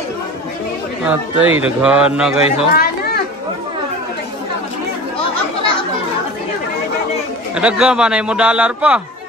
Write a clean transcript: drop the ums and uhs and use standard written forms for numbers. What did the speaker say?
Atay, daghan na guys oh. Daghan ba na mo dollar pa?